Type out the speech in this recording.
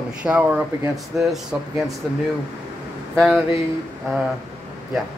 The shower up against this, up against the new vanity. Yeah.